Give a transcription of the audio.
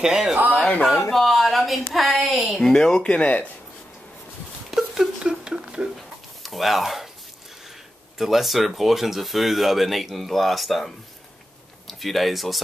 Can at the moment. Come on, I'm in pain. Milking it. Wow. The lesser portions of food that I've been eating the last few days or so.